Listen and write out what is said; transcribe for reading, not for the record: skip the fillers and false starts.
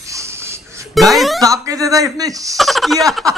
Guys सांप के जैसा इसने किया।